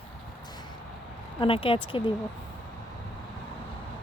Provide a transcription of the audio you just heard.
ওনাকে আজকে দিব।